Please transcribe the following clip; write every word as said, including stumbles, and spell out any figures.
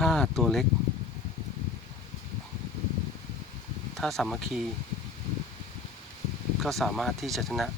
ถ้าตัวเล็ก ถ้าสามัคคี ก็สามารถที่จะชนะ